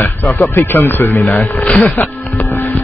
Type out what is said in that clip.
So I've got Pete Clements with me now.